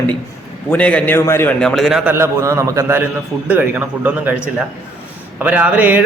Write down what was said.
വണ്ടി, പൂനെ കന്യാകുമാരി വണ്ടി. നമ്മൾ ഇതിനകത്തല്ല പോകുന്നത്. നമുക്ക് എന്തായാലും ഇന്ന് ഫുഡ് കഴിക്കണം. ഫുഡൊന്നും കഴിച്ചില്ല. അപ്പോൾ രാവിലെ 7.